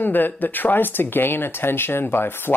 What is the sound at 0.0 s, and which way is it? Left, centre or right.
Speech, left.